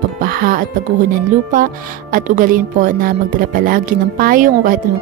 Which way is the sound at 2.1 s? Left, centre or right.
Right.